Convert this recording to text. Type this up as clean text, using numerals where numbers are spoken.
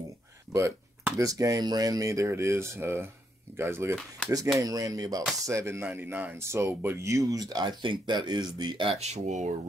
But this game ran me, there it is. Guys, look at this game ran me about $7.99. So, but used, I think that is the actual